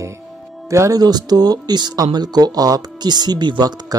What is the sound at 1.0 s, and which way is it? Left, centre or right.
Speech, right.